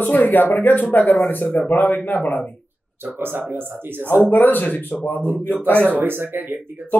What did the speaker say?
શું કે આપણે ક્યાં છૂટા કરવાની, સરકાર ભણાવે કે ના ભણાવી? ચોક્કસ આપની વાત સાચી છે. આવું કરે છે શિક્ષકો, આ દુરુપયોગ થાય છે. હોઈ શકે વ્યક્તિગત. તો.